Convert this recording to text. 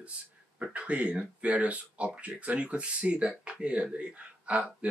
Between various objects, and you can see that clearly at the